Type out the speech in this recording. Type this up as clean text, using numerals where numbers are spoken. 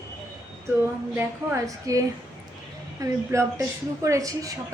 তো দেখো, আজকে আমি ব্লগটা শুরু করেছি সকাল।